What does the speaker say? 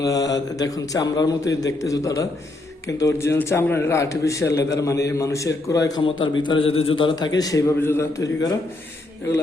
দেখুন চামড়ার মতোই দেখতে জুতাটা, কিন্তু অরিজিনাল চামড়া, এটা আর্টিফিশিয়াল লেদার, মানে মানুষের ক্রয় ক্ষমতার ভিতরে যদি জুতাটা থাকে সেইভাবে জুতা তৈরি করা। এগুলো।